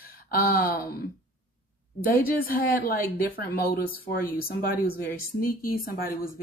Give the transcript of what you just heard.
They just had like different motives for you. Somebody was very sneaky. Somebody was